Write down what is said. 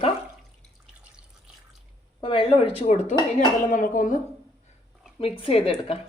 അപ്പോൾ വെള്ളം ഒഴിച്ചു കൊടുത്തു. ഇനി അതെല്ലാം നമുക്കൊന്ന് മിക്സ് ചെയ്തെടുക്കാം.